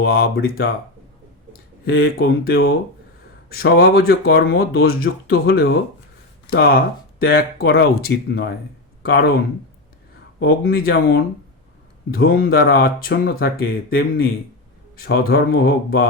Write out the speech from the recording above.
আবৃতা। হে কৌন্তেয়, স্বভাবজ কর্ম দোষযুক্ত হলেও তা ত্যাগ করা উচিত নয়, কারণ অগ্নি যেমন ধূম দ্বারা আচ্ছন্ন থাকে, তেমনি স্বধর্ম হোক বা